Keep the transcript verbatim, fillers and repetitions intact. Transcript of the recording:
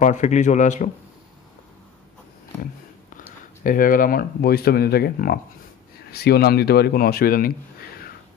Perfectly চলে আসলো। এই হয়ে গেল আমার বহিস্থ বিন্দু থেকে মাপ। সিও নাম দিতে পারি, কোনো অসুবিধা নেই।